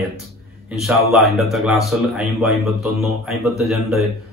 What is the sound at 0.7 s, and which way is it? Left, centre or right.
A man's voice, centre.